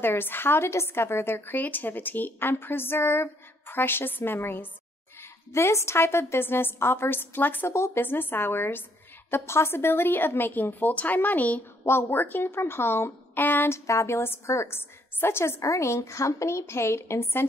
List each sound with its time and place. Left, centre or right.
0.0 s a woman's voice: left
11.8 s a woman's voice: left
13.8 s a woman's voice: left